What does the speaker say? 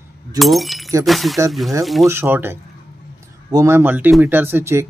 जो कैपेसिटर जो है वो शॉर्ट है। वो मैं मल्टीमीटर से चेक।